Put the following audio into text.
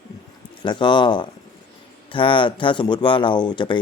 แล้วก็ ถ้าสมมุติว่าเราจะไป